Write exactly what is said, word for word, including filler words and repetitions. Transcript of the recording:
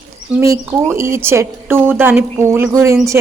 మీకు ఈ చెట్టు దాని పూల గురించి.